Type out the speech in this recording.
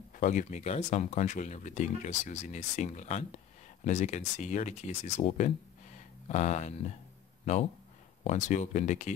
Forgive me guys, I'm controlling everything just using a single hand. And as you can see here, the case is open. And now once we open the case,